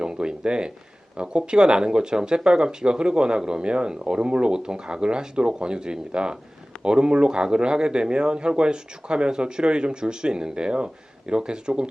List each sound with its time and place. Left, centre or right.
0.0 s speech: right